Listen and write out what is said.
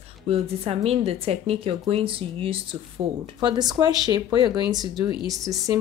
will determine the technique you're going to use to fold. For the square shape, what you're going to do is to